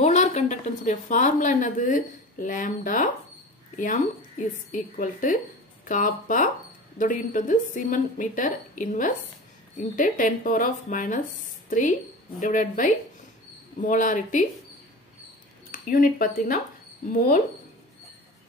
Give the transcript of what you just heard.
Molar conductance உடைய formula என்னது? Lambda m is equal to kappa, இதோட unit வந்து Siemen meter inverse into 10 power of minus 3 divided by molarity. Unit பார்த்தீங்கன்னா mole.